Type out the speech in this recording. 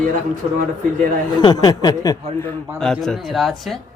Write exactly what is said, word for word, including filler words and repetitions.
এরকম ছোটোখাটো ফিল্ডে এরা হেল্প করে হরেন টরেন বাঁধার জন্য আচ্ছা, আচ্ছা। এরা আছে।